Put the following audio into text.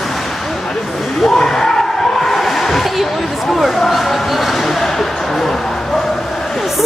Hey, look at the score.